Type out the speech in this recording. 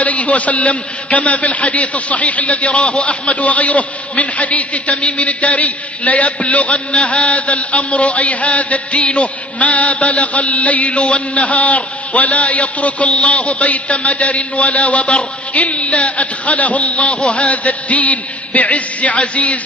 عليه وسلم، كما في الحديث الصحيح الذي رواه أحمد وغيره من حديث تميم الداري: ليبلغن هذا الأمر أي هذا الدين ما بلغ الليل والنهار، ولا يترك الله بيت مدر ولا وبر إلا أدخله الله هذا الدين بعز عزيز.